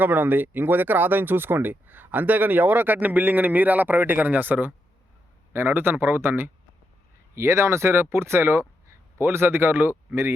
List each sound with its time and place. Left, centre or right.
0.0 s speech: right